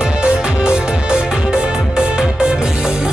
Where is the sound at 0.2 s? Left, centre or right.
Centre.